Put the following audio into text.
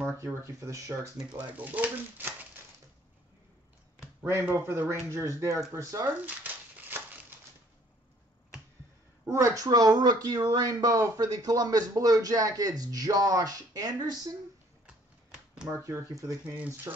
Marquee rookie for the Sharks, Nikolai Goldobin. Rainbow for the Rangers, Derek Brassard. Retro rookie rainbow for the Columbus Blue Jackets, Josh Anderson. Marquee rookie for the Canadiens, Charles.